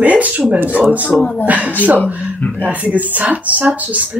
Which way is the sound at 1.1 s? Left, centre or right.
Centre.